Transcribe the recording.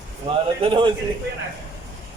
Kumalat na naman si...